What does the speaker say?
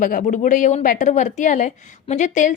बघा, बुडबुडे येऊन बॅटर वरती आलंय, म्हणजे तेल.